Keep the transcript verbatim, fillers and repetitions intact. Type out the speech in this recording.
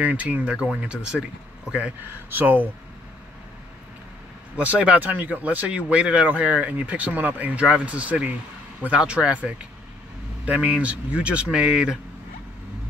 Guaranteeing they're going into the city. Okay, so let's say by the time you go, let's say you waited at O'Hare and you pick someone up and you drive into the city without traffic. That means you just made